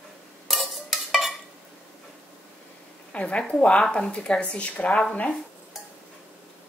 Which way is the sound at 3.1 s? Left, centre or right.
Left.